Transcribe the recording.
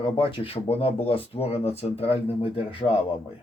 Бачить, щоб вона була створена центральними державами.